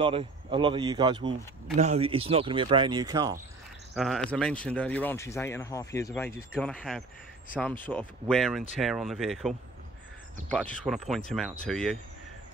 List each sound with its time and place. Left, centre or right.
0.0 s speech: centre
3.9 s speech: centre